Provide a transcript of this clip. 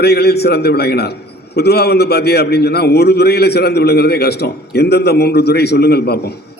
துறைகளில் சிறந்து விளங்கினார். பொதுவாக வந்து பார்த்தீங்க அப்படின்னு சொன்னால் ஒரு துறையில் சிறந்து விளங்குறதே கஷ்டம். எந்தெந்த மூன்று துறை சொல்லுங்கள் பார்ப்போம்.